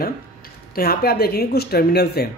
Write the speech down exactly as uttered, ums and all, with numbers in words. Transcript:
तो यहाँ पे आप देखेंगे कुछ टर्मिनल्स हैं।